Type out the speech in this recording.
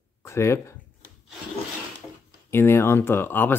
Clip. And then on the opposite